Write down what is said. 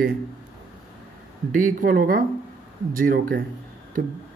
D equal होगा 0 के। तो।